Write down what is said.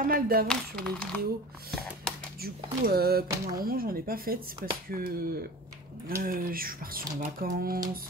Pas mal d'avance sur les vidéos. Du coup, pendant un moment, j'en ai pas fait parce que je suis partie en vacances.